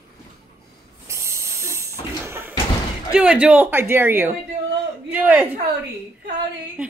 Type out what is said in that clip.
Do it, Duel. I dare you. Do it, Duel. Do it. Cody. Cody.